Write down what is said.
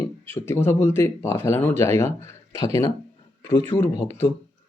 সত্যি কথা বলতে পা ফেলানোর জায়গা থাকে না, প্রচুর ভক্ত।